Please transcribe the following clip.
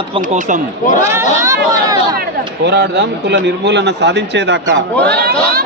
కోసం పోరాడదాం, కుల నిర్మూలన సాధించేదాకా.